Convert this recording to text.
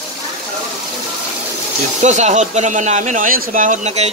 Diyos ko, sahod pa naman namin. O, ayan, sumahod na kayo.